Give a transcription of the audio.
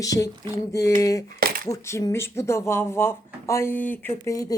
Eşek bindi. Bu kimmiş? Bu da vav vav. Ay köpeği de.